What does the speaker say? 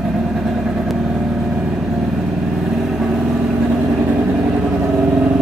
(no speech)